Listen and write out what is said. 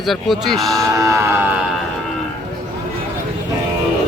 2025।